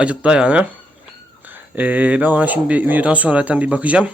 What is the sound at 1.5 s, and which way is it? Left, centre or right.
Speech, right.